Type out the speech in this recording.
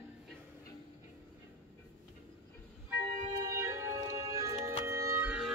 (no speech)